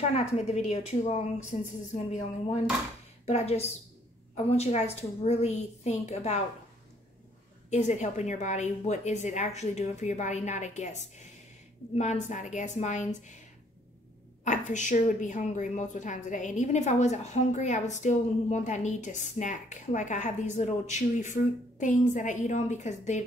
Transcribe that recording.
Try not to make the video too long since this is going to be the only one, but I want you guys to really think about, is it helping your body? What is it actually doing for your body? Not a guess. Mine's not a guess. I for sure would be hungry multiple times a day. And even if I wasn't hungry, I would still want that need to snack. Like I have these little chewy fruit things that I eat on because they